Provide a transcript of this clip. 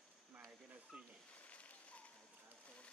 ម៉ែគេនៅស៊ីហើយទៅដើមកូន។